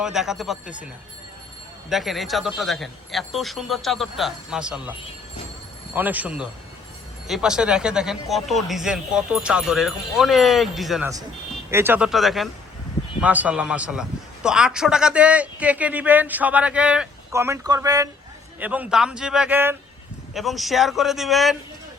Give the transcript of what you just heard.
দেখাতে পারতেছি না। দেখেন এই চাদরটা দেখেন, এত সুন্দর চাদরটা, মাশাআল্লাহ অনেক সুন্দর। এই পাশে রেখে দেখেন কত ডিজাইন, কত চাদর, এরকম অনেক ডিজাইন আছে। এই চাদরটা দেখেন, মাশাআল্লাহ মাশাআল্লাহ। তো 800 টাকাতে কে কে নিবেন সবার আগে কমেন্ট করবেন এবং দাম জিবেন এবং শেয়ার করে দিবেন।